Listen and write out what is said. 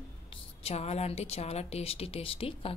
చాలా అంటే చాలా టేస్టీ టేస్టీ.